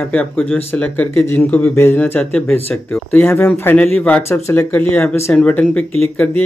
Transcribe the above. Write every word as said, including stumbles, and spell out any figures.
यहाँ पे आपको जो है सेलेक्ट करके जिनको भी भेजना चाहते हैं भेज सकते हो। तो यहाँ पे हम finally WhatsApp select कर लिए, यहाँ पे सेंड बटन पे क्लिक कर दिए।